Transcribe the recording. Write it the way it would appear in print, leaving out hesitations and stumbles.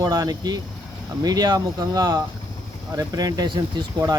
Media ముఖంగా representation తీసుకోవడానికి.